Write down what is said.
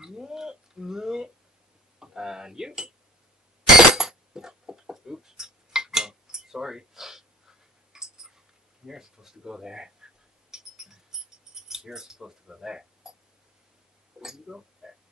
And you. Oops. No, sorry. You're supposed to go there. You're supposed to go there. You go there.